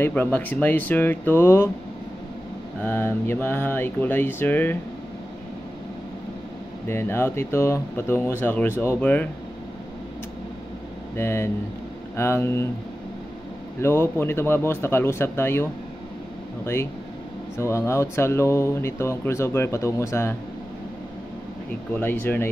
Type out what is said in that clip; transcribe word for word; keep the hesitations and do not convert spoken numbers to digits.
From maximizer to um, Yamaha equalizer. Then out nito patungo sa crossover. Then ang low po nito mga boss, nakalusap tayo. Okay. So ang out sa low nito ang crossover patungo sa equalizer na.